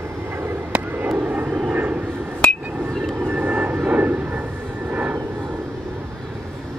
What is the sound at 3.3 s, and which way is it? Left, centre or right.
Vehicle, right.